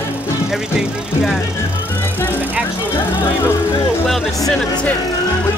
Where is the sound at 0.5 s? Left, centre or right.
Centre.